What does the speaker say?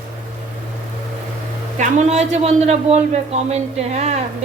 কেমন হয়েছে বন্ধুরা বলবে কমেন্টে। হ্যাঁ।